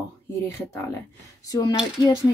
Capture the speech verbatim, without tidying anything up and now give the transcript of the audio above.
hierdie getalle. So om nou eers met